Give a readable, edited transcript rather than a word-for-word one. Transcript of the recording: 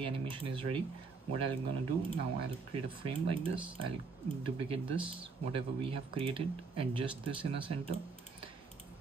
The animation is ready. What I'm gonna do now, I'll create a frame like this. I'll duplicate this, whatever we have created, adjust this in a center.